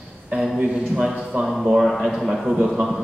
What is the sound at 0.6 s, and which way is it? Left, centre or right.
Speech, centre.